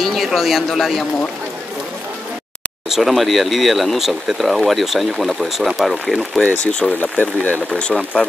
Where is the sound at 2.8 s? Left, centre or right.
Centre.